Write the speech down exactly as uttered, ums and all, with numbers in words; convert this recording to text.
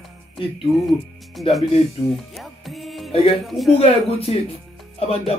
Iduku, indaba ineduku. Ake ubuke ukuthi abantu.